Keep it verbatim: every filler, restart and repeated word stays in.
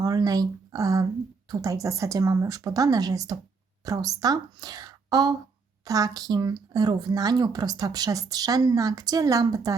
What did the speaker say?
Wolnej. Tutaj w zasadzie mamy już podane, że jest to prosta, o takim równaniu prosta przestrzenna, gdzie lambda.